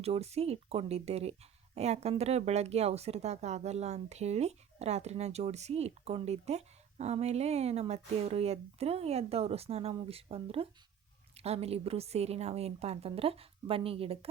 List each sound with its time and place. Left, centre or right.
0.0 s speech: right